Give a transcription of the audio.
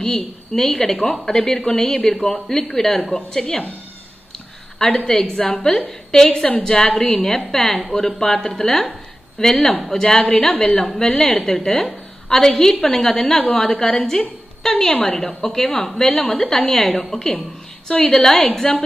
Key, நெய் கிடைக்கும். அது எப்படி இருக்கும்? நெய் எப்படி இருக்கும்? லிக்விடாக இருக்கும். சரியா? அடுத்த example, take some jaggery in a pan. ஒரு பாத்திரத்தில் வெல்லம், ஜாகரினா வெல்லம், வெல்லம் எடுத்துக்கிட்டு அதை ஹீட் பண்ணுங்க. அது என்ன ஆகும்? அது கரைஞ்சி தண்ணியாக மாறிடும். ஓகேவா? வெல்லம் வந்து தண்ணியாயிடும். ஓகே, ஸோ இதெல்லாம் எக்ஸாம்பிள்.